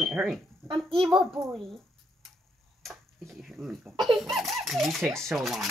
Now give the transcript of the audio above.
Hurry. I'm evil booty. Here, let me go. Because you take so long.